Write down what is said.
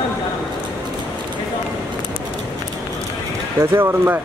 कैसे हो वरुण भाई?